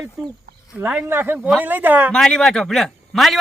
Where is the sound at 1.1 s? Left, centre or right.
Right.